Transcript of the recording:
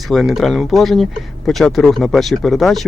Хвилин в нейтральному положенні, почати рух на першій передачі.